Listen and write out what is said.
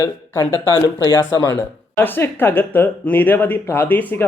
കണ്ടെത്താനും പ്രയാസമാണ്. ഭാഷയ്ക്കകത്ത് നിരവധി പ്രാദേശിക.